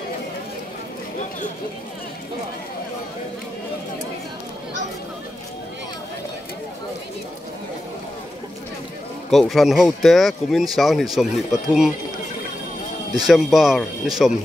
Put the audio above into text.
Kohhran hote kumin 2023 December ni 20.